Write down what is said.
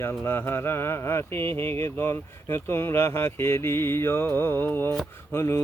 আল্লাহ রাখে দল তোমরা খেলিও।